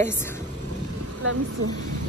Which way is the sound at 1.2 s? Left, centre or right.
Right.